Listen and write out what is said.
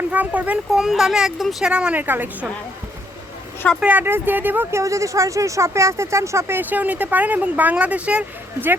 Confirm করবেন, কম দামে একদম সেরা মানের কালেকশন। শপের অ্যাড্রেস দিয়ে দিব, কেউ যদি সরাসরি শপে আসতে চান শপে এসেও নিতে পারেন এবং বাংলাদেশের যে